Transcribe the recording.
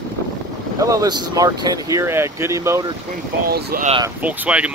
Hello, this is Mark Kent here at Goody Motor Twin Falls Volkswagen.